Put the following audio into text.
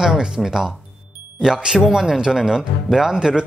사용했습니다. 약 15만 년 전에는 네안데르탈